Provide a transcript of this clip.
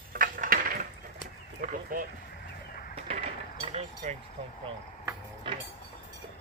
What the fuck? Where those cranks come from? No idea.